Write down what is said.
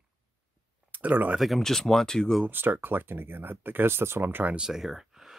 I don't know. I think I'm just want to go start collecting again. I guess that's what I'm trying to say here.